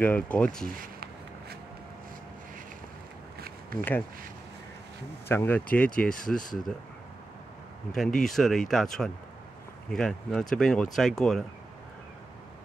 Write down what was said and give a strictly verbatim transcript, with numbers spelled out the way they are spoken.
个枸杞，你看，长得结结实实的，你看绿色的一大串，你看，那这边我摘过了。